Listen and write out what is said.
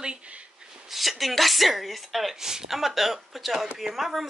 Shit didn't got serious. All right, I'm about to put y'all up here. My room